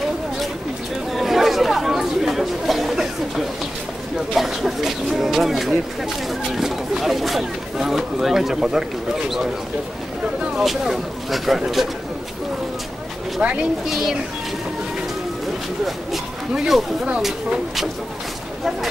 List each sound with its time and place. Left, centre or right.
1.1 s chatter: centre
4.3 s a sound: centre
10.6 s speech: centre
13.4 s speech: centre
13.8 s speech: centre
16.1 s speech: centre
17.0 s speech: centre